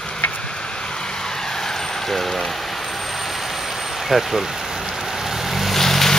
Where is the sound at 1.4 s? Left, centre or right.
Centre.